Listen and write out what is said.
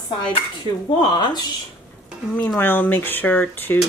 Side to wash. Meanwhile, make sure to